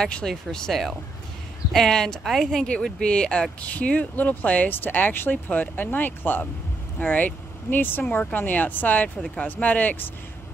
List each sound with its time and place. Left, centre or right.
0.0 s speech: centre